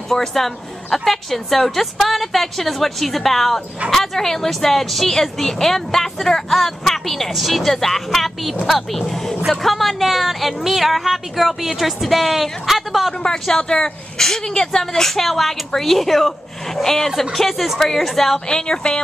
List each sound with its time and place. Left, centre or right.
0.1 s a woman's voice: centre
13.2 s a woman's voice: centre
18.5 s speech: centre